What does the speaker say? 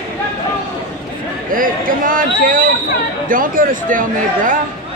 Hey, come on, Kill. Don't go to stalemate, bruh.